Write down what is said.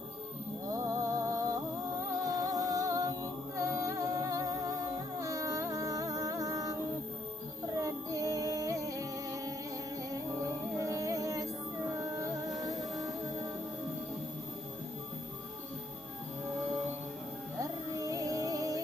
Ong Tang Pradesa.